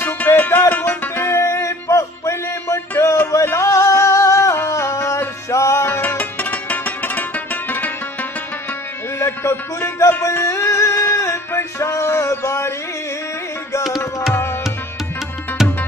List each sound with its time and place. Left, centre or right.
0.0 s music: left
3.0 s a sound: left
9.2 s music: left